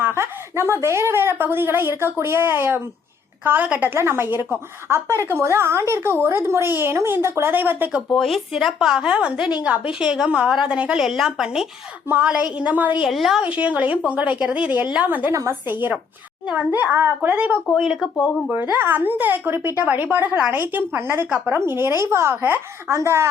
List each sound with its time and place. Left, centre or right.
0.0 s a woman's voice: right
7.5 s speech: right
8.1 s speech: centre
11.0 s speech: centre; by 12.9 s right
13.1 s speech: centre
13.4 s speech: centre
15.3 s a woman's voice: right
15.6 s speech: right
17.7 s speech: centre
18.7 s speech: right
21.5 s a woman's voice: right